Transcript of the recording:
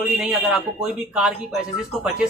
नहीं, अगर आपको कोई भी कार की एसेसरीज को परचेज।